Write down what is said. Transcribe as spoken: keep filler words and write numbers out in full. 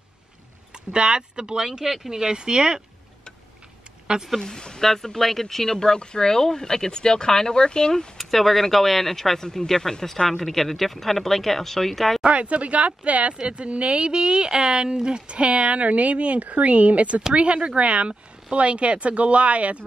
That's the blanket. Can you guys see it? That's the, that's the blanket Chino broke through. Like, it's still kind of working. So we're gonna go in and try something different this time. I'm gonna get a different kind of blanket. I'll show you guys. All right, so we got this. It's a navy and tan, or navy and cream. It's a three hundred gram blanket. It's a Goliath.